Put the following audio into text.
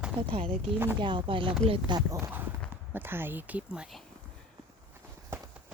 เราถ่ายตะกี้มันยาวไปเราก็เลยตัดออก มาถ่ายคลิปใหม่